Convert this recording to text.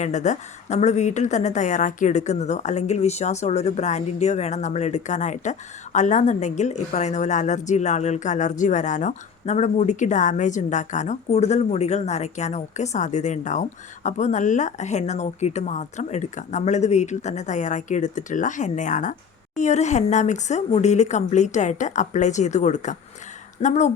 വേണ്ടത് നമ്മൾ വീട്ടിൽ തന്നെ തയ്യാറാക്കി എടുക്കുന്നതോ അല്ലെങ്കിൽ വിശ്വാസമുള്ളൊരു ബ്രാൻഡിന്റെയോ വേണം നമ്മൾ എടുക്കാനായിട്ട്. അല്ലാന്നുണ്ടെങ്കിൽ ഈ പറയുന്ന പോലെ അലർജി ഉള്ള ആളുകൾക്ക് അലർജി വരാനോ നമ്മുടെ മുടിക്ക് ഡാമേജ് ഉണ്ടാക്കാനോ കൂടുതൽ മുടികൾ നരയ്ക്കാനോ ഒക്കെ സാധ്യതയുണ്ടാവും. അപ്പോൾ നല്ല ഹെന്ന നോക്കിയിട്ട് മാത്രം എടുക്കുക. നമ്മളിത് വീട്ടിൽ തന്നെ തയ്യാറാക്കി എടുത്തിട്ടുള്ള ഹെന്നയാണ്. ഈ ഒരു ഹെന്ന മിക്സ് മുടിയിൽ കംപ്ലീറ്റ് ആയിട്ട് അപ്ലൈ ചെയ്ത് കൊടുക്കുക. നമ്മൾ.